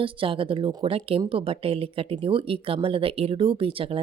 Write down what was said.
ಜಾಗದಲ್ಲೂ ಕೂಡ ಕೆಂಪು ಬಟ್ಟೆಯಲ್ಲಿ ಕಟ್ಟಿ ನೀವು ಈ ಕಮಲದ ಎರಡೂ ಬೀಜಗಳನ್ನು.